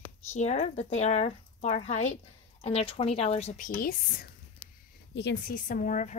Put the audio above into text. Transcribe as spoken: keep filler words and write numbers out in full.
here, but they are bar height and they're twenty dollars a piece. You can see some more of her.